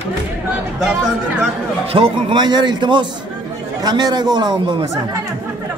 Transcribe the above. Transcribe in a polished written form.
Shovqin qilmanglar, iltimos. Kameraga olaman bo'lmasam.